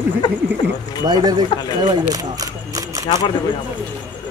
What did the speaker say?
भाई इधर देख, भाई इधर। यहाँ पर देखो, यहाँ पर।